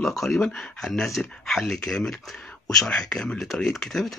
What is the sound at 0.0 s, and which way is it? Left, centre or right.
Speech, centre.